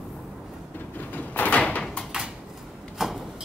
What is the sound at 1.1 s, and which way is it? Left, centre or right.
Door, left.